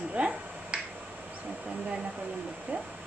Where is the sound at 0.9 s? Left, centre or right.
Right.